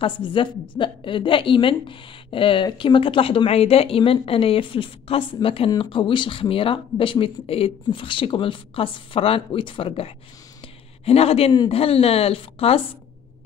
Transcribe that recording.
بزاف دائما. كما كتلاحظوا معايا دائما انايا في الفقاس ما كنقويش الخميره باش ما يتنفخش لكم الفقاس في الفران ويتفرقع. هنا غادي ندهن الفقاس.